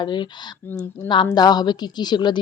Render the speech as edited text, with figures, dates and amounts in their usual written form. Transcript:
নাম দেওয়া হবে কী কী সেগুলো।